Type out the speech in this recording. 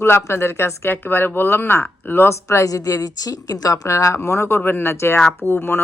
আপনাদের কাছকে একেবারে বললাম না লস প্রাইজে দিয়ে দিচ্ছি, কিন্তু আপনারা মনে করবেন না যে আপু মনে